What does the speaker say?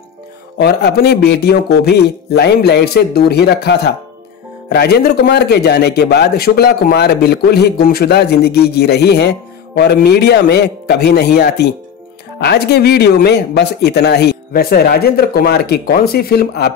और अपनी बेटियों को भी लाइमलाइट से दूर ही रखा था। राजेंद्र कुमार के जाने के बाद शुक्ला कुमार बिल्कुल ही गुमशुदा जिंदगी जी रही हैं और मीडिया में कभी नहीं आती। आज के वीडियो में बस इतना ही। वैसे राजेंद्र कुमार की कौन सी फिल्म आप